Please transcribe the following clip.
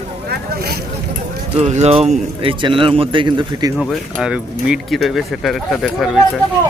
তো একদম এই চ্যানেলের মধ্যে কিন্তু ফিটিং হবে, আর মিড কী রইবে সেটার একটা দেখার বিষয়।